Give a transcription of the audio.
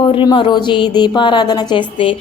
పౌర్ణిమ రోజు ఈ దీపారాధన చేస్తే.